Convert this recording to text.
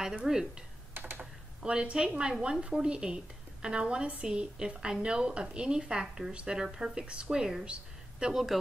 The root. I want to take my 148 and I want to see if I know of any factors that are perfect squares that will go.